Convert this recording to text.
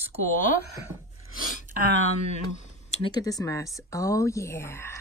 School. Look at this mess. Oh yeah.